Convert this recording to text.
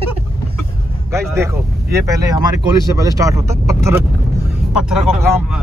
Guys देखो, ये पहले हमारे कॉलेज से पहले स्टार्ट होता है पत्थर का काम।